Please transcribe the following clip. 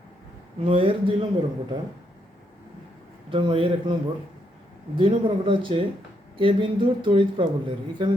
9-এর 2 নম্বর অঙ্কটা, এটা 9-এর 1 নম্বর। 2 নম্বর অঙ্কটা হচ্ছে এ বিন্দুর তড়িৎ প্রাবল্যের, এখানে।